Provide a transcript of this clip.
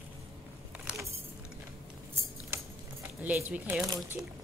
Lay's ବି ଖାଇବା ହେଉଛି।